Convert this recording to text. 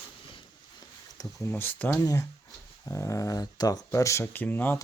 В такому стані. Так, перша кімната.